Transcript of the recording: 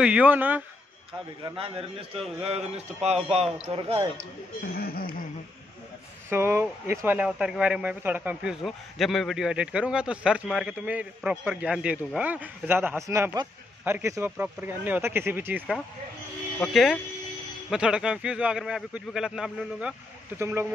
यो ना। खा भी करना नुसतं नुसतं पाव पाव तर काय। सो इस वाले अवतार के बारे में मैं भी थोड़ा कंफ्यूज हूँ। जब मैं वीडियो एडिट करूँगा तो सर्च मार के तुम्हें प्रॉपर ज्ञान दे दूंगा। ज़्यादा हंसना मत, हर किसी को प्रॉपर ज्ञान नहीं होता किसी भी चीज़ का। ओके, मैं थोड़ा कंफ्यूज हूँ, अगर मैं अभी कुछ भी गलत नाम ले लूँगा तो तुम लोग।